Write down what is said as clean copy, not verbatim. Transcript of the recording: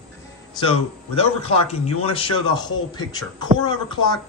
So with overclocking, you want to show the whole picture. Core overclock,